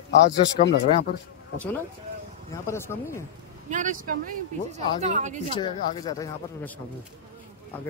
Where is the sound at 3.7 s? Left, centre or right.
Right.